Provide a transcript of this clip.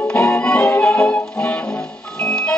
(no speech)